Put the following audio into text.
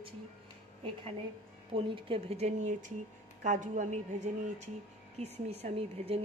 এখানে পনিরকে ভেজে নিয়েছি, কাজু আমি ভেজে নিয়েছি, কিশমিশ আমি ভেজে।